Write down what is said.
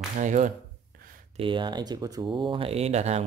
hay hơn. Thì anh chị cô chú hãy đặt hàng.